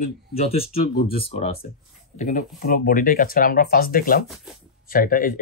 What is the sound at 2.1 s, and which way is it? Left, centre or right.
Speech, left.